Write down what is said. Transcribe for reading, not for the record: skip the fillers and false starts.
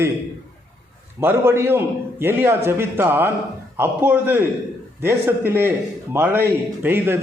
மறுபடியும் எலியா ஜெபித்தான். அப்பொழுது தேசத்திலே மழை பெய்தது.